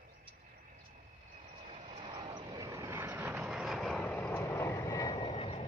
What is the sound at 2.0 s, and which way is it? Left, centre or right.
Vehicle, right.